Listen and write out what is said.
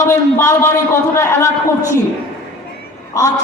বারবার এই কথাটা অ্যালার্ট করছি। আজ।